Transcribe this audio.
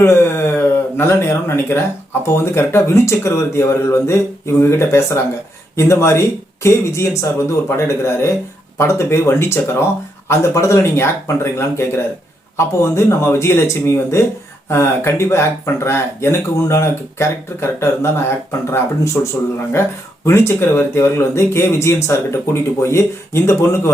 நல்ல நேரம்னு நினைக்கிறேன். அப்போ வந்து கரெக்டாக வினு சக்கரவர்த்தி அவர்கள் வந்து இவங்க கிட்ட பேசுகிறாங்க. இந்த மாதிரி கே விஜயன் சார் வந்து ஒரு படம் எடுக்கிறாரு, படத்தை பேர் வண்டி சக்கரம், அந்த படத்தில் நீங்கள் ஆக்ட் பண்ணுறீங்களான்னு கேட்குறாரு. அப்போ வந்து நம்ம விஜயலட்சுமி வந்து கண்டிப்பாக ஆக்ட் பண்ணுறேன், எனக்கு உண்டான கேரக்டர் கரெக்டாக இருந்தால் நான் ஆக்ட் பண்ணுறேன் அப்படின்னு சொல்லி சொல்கிறாங்க. வினு சக்கரவர்த்தி அவர்கள் வந்து கே விஜயன் சார் கிட்ட கூட்டிகிட்டு போய் இந்த பொண்ணுக்கு